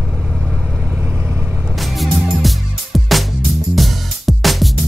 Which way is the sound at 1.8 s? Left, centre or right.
Centre.